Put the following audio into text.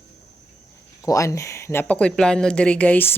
Kuan, naa pa ko'y plano diri, guys.